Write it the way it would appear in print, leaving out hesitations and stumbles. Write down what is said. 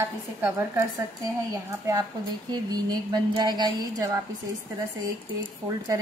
आप इसे कवर कर सकते हैं। यहाँ पे आपको देखिए वी नेक बन जाएगा ये, जब आप इसे इस तरह से एक पे एक फोल्ड करें।